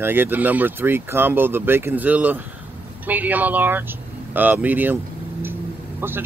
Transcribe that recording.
Can I get the number 3 combo, the Baconzilla? Medium or large? Medium. What's the